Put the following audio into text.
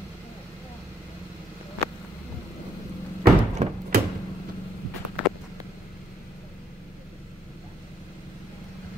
(no speech)